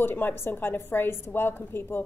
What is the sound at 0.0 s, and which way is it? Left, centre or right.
A woman's voice, left.